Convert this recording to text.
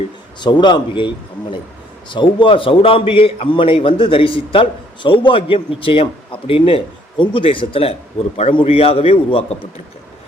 சௌடாம்பிகை அம்மனை. சௌடாம்பிகை அம்மனை வந்து தரிசித்தால் சௌபாகியம் நிச்சயம் அப்படின்னு கொங்கு தேசத்தில் ஒரு பழமொழியாகவே உருவாக்கப்பட்டிருக்கு.